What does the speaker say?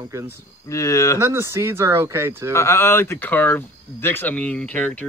Pumpkins. Yeah. And then the seeds are okay too. I like to carve Dick's I mean character.